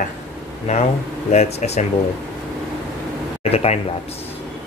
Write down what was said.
Now let's assemble it. The time lapse.